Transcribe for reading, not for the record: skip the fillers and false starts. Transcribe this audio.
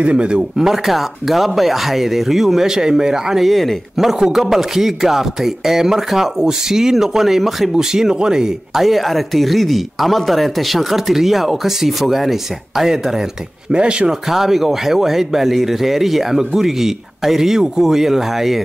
Madow. Markaa galabbay ahaydee riyuhu meesha ay mayracanayeene, markuu gabalkii gaabtay ee markaa uu sii noqonayay, makhrib uu sii noqonayay, ayay aragtay ridii ama dareentay shanqartii riyaha oo kasii fogaanaysa ayay dareentay. Meeshuna kaabiga waxay u ahayd baa layidhi reerihii ama gurigii ay riyuhu ku hoyan lahaayeen.